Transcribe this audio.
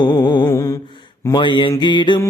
மயங்கிடும்.